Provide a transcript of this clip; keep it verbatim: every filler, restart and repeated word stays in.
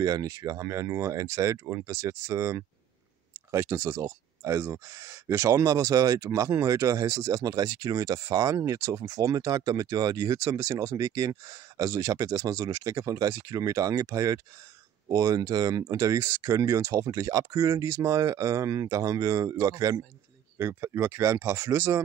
Wir ja nicht. Wir haben ja nur ein Zelt und bis jetzt äh, reicht uns das auch. Also, wir schauen mal, was wir heute machen. Heute heißt es erstmal dreißig Kilometer fahren, jetzt auf dem Vormittag, damit wir die Hitze ein bisschen aus dem Weg gehen. Also ich habe jetzt erstmal so eine Strecke von dreißig Kilometer angepeilt. Und ähm, unterwegs können wir uns hoffentlich abkühlen diesmal. Ähm, da haben wir überqueren, wir überqueren ein paar Flüsse.